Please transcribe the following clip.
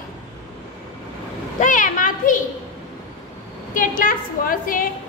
તો એમાંથી કેટલા સ્વર છે?